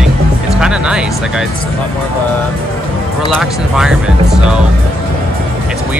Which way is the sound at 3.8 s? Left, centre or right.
Centre.